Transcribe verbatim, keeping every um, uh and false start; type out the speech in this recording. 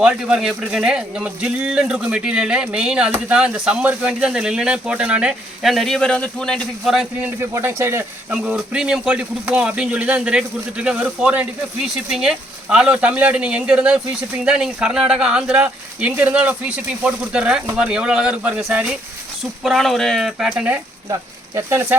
Quality பாருங்க எப்படி இருக்குன்னு. நம்ம ஜில்லுன்னு இருக்கும் மெட்டீரியல். மெயின் அதுக்கு தான் இந்த சம்மருக்கு வேண்டி தான் இந்த லினனே போட்டேன் நான். ஏன்னா நிறைய பேர் வந்து two ninety five போகிறாங்க, three ninety five போட்டாங்க. சைடு நமக்கு ஒரு ப்ரீமியம் குவாலிட்டி கொடுப்போம் அப்படின்னு சொல்லி தான் இந்த ரேட் கொடுத்துட்டு இருக்கேன். வெறும் four ninety five, free shipping, all over Tamil Nadu. நீங்கள் எங்கே இருந்தாலும் ஃப்ரீ ஷிப்பிங் தான். நீங்கள் கர்நாடகா, ஆந்திரா எங்கே இருந்தாலும் நான் ஃப்ரீ ஷிப்பிங் போட்டு கொடுத்துட்றேன். இங்கே பாருங்க, எவ்வளோ அழகாக இருக்கு பாருங்க சாரி. சூப்பரான ஒரு பேட்டர்னு. இந்த எத்தனை.